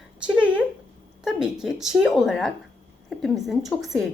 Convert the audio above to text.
Çileği tabii ki çiğ olarak hepimizin çok sevdiği.